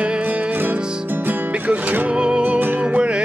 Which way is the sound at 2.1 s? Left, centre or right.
Centre.